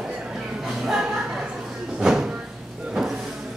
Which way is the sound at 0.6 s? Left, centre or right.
Centre.